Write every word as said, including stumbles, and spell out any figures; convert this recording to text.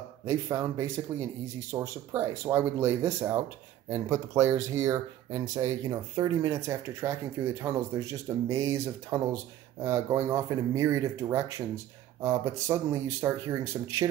They found basically an easy source of prey. So I would lay this out and put the players here and say, you know, thirty minutes after tracking through the tunnels, there's just a maze of tunnels uh, going off in a myriad of directions. Uh, but suddenly you start hearing some chitter.